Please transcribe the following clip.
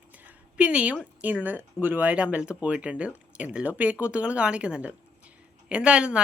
പിന്നെയും ഇന്ന് ഗുരുവായൂർ അമ്പലത്തിൽ പോയിട്ടുണ്ട്. എന്തെല്ലോ പേക്കൂത്തുകൾ കാണിക്കുന്നുണ്ട്. എന്തായാലും.